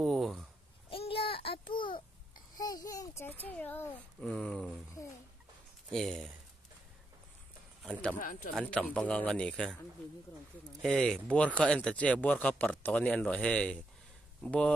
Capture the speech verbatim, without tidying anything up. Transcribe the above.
Engla apu hei hi en cha cha ro. Um e an tam an tam pangang ani kha. He buar kha en ta che buar kha par to ni an ro he. Buar.